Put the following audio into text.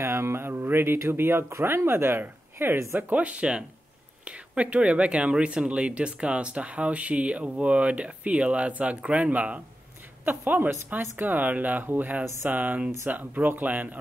Beckham ready to be a grandmother? Here is the question. Victoria Beckham recently discussed how she would feel as a grandma. The former Spice Girl, who has sons Brooklyn,